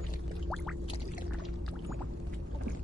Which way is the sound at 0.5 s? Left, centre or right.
Centre.